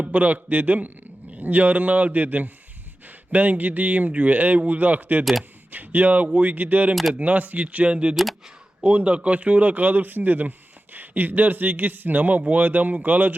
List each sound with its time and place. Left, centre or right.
0.0 s a man's voice: right
8.1 s speech: centre
8.8 s a man's voice: right